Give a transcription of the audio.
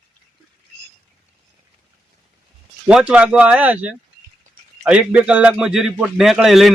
5 વાગવા આવ્યા છે. આ 1-2 કલાકમાં જે રિપોર્ટ નીકળે એ લઈને.